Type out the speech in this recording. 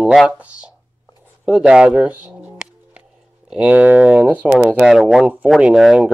Lux for the Dodgers. And this one is out of 149.